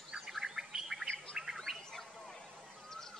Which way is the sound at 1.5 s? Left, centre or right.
Centre.